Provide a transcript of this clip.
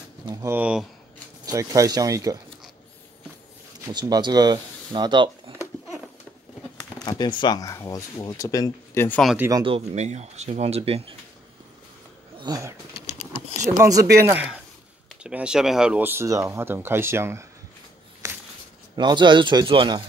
然后再开箱一个，我先把这个拿到哪边放啊？我这边连放的地方都没有，先放这边，先放这边啊。这边下面还有螺丝啊，它等开箱啊。然后这还是锤钻啊。